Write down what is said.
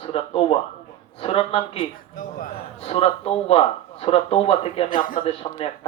সূরা তওবা। সূরার নাম কি? সূরা তওবা। সূরা তওবা থেকে আমি আপনাদের সামনে একটা